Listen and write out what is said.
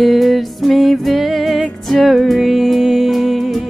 Gives me victory.